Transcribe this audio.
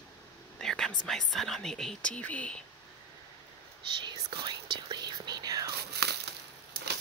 There comes my son on the ATV. She's going to leave me now.